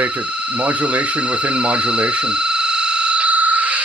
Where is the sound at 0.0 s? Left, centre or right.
Right.